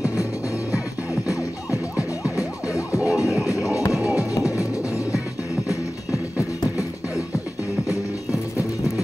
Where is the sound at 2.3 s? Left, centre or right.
Left.